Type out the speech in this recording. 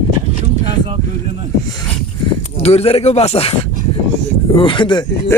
দরিদ্র কেউ বাসা।